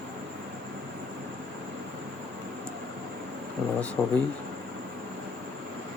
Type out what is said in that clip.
Loss হবেই।